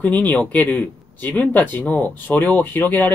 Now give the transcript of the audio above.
国における自分たちの所領を広げられ